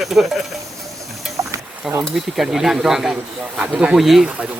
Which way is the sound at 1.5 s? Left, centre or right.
Right.